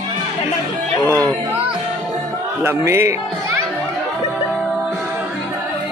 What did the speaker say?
Oh. Lami.